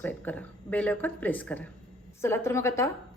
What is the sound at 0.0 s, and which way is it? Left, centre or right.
A woman's voice, centre.